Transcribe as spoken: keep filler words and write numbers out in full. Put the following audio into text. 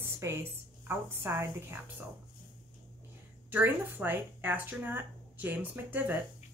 Space outside the capsule. During the flight, astronaut James McDivitt